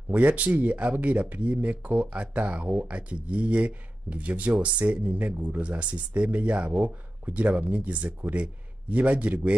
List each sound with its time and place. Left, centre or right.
0.1 s speech: right